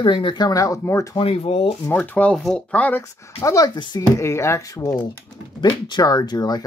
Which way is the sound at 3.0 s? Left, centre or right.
Left.